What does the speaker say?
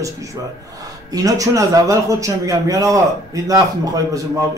از کشور. اینا چون از اول خودشون می‌گن آقا این نفت می‌خوای واسه ما.